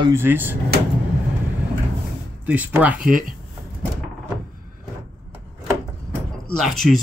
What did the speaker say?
Hoses. This bracket latches